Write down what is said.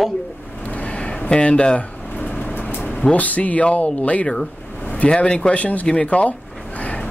And we'll see y'all later. If you have any questions, give me a call.